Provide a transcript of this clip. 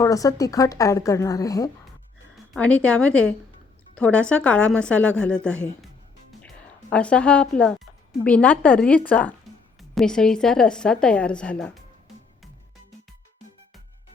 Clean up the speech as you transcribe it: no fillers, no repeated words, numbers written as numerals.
थोडंसं तिखट ॲड करणार आहे आणि त्यामध्ये थोडासा काळा मसाला घालत आहे. असा हा आपला बिना तर्रीचा मिसळीचा रस्सा तयार झाला.